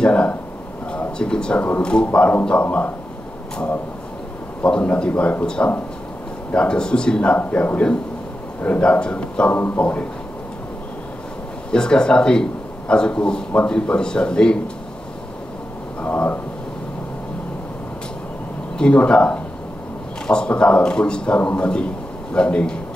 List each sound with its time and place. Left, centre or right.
0.0 s a sound: left
0.9 s a man's voice: centre
2.0 s a man's voice: left
4.6 s a man's voice: left
6.5 s a man's voice: left
7.3 s a man's voice: left
11.7 s a man's voice: centre
16.0 s a sound: left
18.8 s a man's voice: centre